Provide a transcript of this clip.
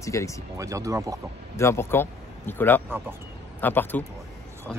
Alexis. On va dire 2-1 pour Caen. 2-1 pour Caen. Nicolas. 1 partout. 1 partout. Ouais.